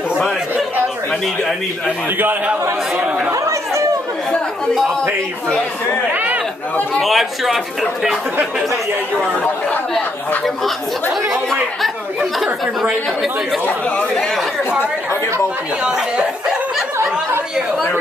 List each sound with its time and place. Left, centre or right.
1.9 s a man's voice: right
3.3 s chatter: right
6.1 s chatter: right
7.0 s speech: centre
10.4 s speech: centre
13.7 s speech: left
15.8 s a sound: centre